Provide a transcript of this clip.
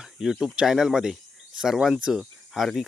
YouTube चॅनलमध्ये सर्वांचं हार्दिक.